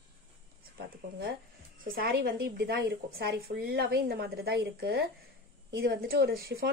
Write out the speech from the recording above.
So பார்த்துக்கோங்க. So sari வந்து இப்படி தான் இருக்கும். சாரீ ஃபுல்லாகவே இந்த மாதிரி தான் இருக்குது. இது வந்துட்டு ஒரு ஷிஃபான்.